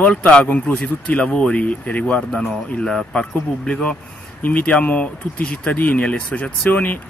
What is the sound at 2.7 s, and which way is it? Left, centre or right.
Speech, centre.